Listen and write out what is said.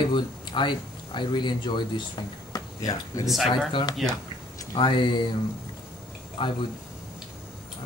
I really enjoy this drink. Yeah. With the Sidecar? Sidecar. Yeah. I would.